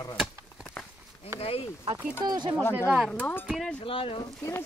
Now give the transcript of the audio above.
Venga ahí. Aquí todos hemos de dar, ¿no? ¿Quién es? Claro. ¿Quién es?